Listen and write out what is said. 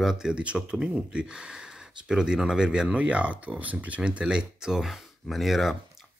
Arrivati a 18 minuti, spero di non avervi annoiato, ho semplicemente letto in maniera